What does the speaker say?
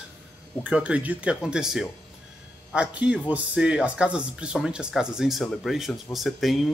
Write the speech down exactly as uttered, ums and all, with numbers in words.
O que eu acredito que aconteceu. Aqui você, as casas, principalmente as casas em Celebrations, você tem.